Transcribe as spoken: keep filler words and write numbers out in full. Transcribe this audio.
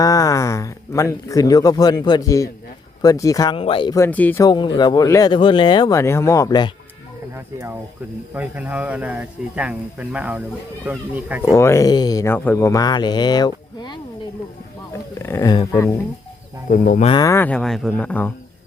มันขึ้นอยู่กับเพิ่นเพิ่นสิเพิ่นสิค้างไว้เพิ่นสิชงก็บ่แล้วแต่เพิ่นแล้วบัดนี้เฮามอบเลย คันเฮาสิเอาขึ้นโอ้ยคันเฮาอันน่ะสิจ้างเพิ่นมาเอาเดี๋ยวต้องมีค่าใช้ โอ้ยเนาะเพิ่นบ่มาแล้ว แพงเลยลูกบอก เออเพิ่นเพิ่นบ่มาทำไมเพิ่นมาเอา